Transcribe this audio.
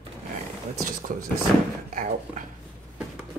All right, let's just close this out.